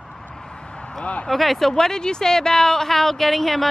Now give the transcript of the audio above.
Okay, so what did you say about how getting him